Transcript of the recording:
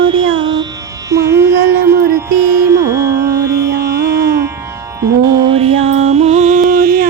Mangalmurti Morya, Morya Morya.